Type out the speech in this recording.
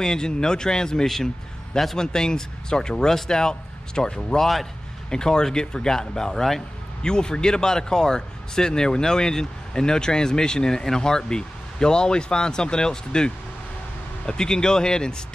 Engine, no transmission, that's when things start to rust out, start to rot, and cars get forgotten about, right? You will forget about a car sitting there with no engine and no transmission in it in a heartbeat. You'll always find something else to do. If you can go ahead and